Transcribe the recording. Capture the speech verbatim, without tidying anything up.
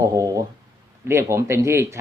โอ้โห เรียกผมเต็มที่